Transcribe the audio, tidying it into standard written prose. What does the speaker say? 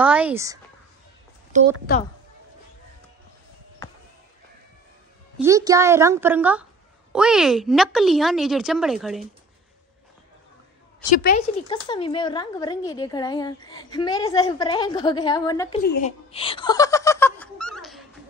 Guys तोता, ये क्या है रंग परंगा? ओए नकली हैं जेड़े चंबड़े खड़े। स्पेशली कसम ही मैं रंग बरंगे देखना आया, मेरे साथ प्रैंक हो गया, वो नकली है।